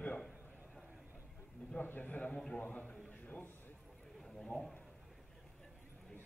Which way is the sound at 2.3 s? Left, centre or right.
Centre.